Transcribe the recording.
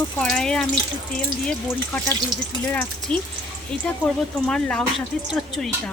কড়াইয়ে আমি একটু তেল দিয়ে বড়ি কটা ভেজে তুলে রাখছি। এটা করব তোমার লাউ শাকের চচ্চড়িটা।